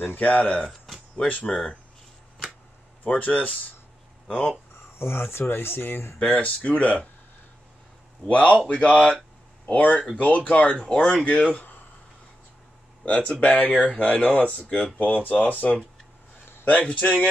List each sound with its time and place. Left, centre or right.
0.2 s speech: left
0.7 s a sound: centre
1.1 s speech: left
3.0 s speech: left
4.9 s speech: left
6.3 s speech: left
8.6 s speech: left
13.0 s speech: left